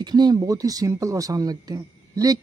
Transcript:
दिखने में बहुत ही सिंपल और आसान लगते हैं, लेकिन।